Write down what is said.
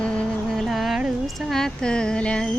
लाडू सातल्या.